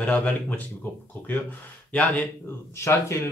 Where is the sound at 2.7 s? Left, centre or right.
Left.